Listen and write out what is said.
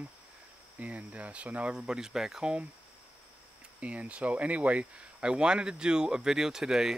And so now everybody's back home. And so anyway, I wanted to do a video today.